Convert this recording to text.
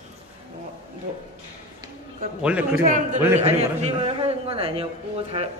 그러니까 원래 보통 사람들은 아니, 그림을 하셨나요? 그림을 하는 건 아니었고 다.